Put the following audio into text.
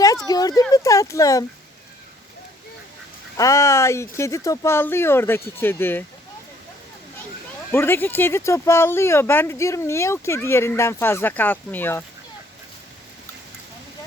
Miraç, gördün mü tatlım? Ay, kedi topallıyor oradaki kedi. Buradaki kedi topallıyor. Ben de diyorum niye o kedi yerinden fazla kalkmıyor?